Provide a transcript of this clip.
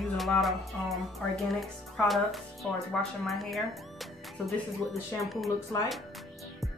Using a lot of Organix products as far as washing my hair. So this is what the shampoo looks like.